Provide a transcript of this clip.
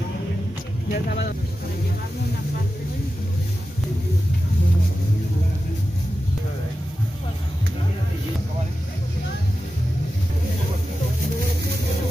Ya el sábado. Para llevarme una parte.